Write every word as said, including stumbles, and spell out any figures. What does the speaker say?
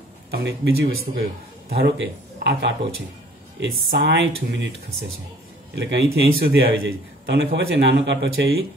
તમને એક બીજી વસ્તુ કહ્યું, ધારો કે આ કાંટો છે એ સાઠ મિનિટ ખસે છે, એટલે કે અહીંથી અહીં સુધી આવી જાય છે. તમને ખબર છે નાનો કાંટો છે એ.